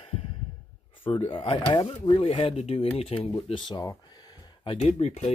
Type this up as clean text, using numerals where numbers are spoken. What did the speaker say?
I haven't really had to do anything with this saw. I did replace